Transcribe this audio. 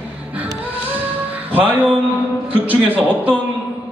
과연 극 중에서 어떤